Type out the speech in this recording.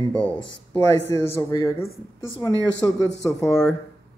Rainbow splices over here. This one here is so good so far.